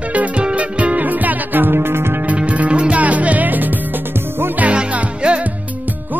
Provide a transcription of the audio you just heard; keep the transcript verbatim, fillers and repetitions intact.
Kundagaka. Kundagwe. Kundagaka. Yeah.